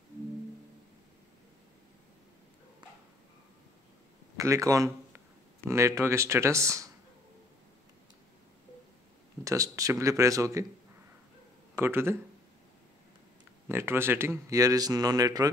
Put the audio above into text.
Click on network status. Just simply press OK. Go to the network setting. Here is no network.